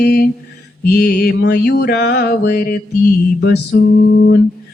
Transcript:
ये मयुरावरती बसून.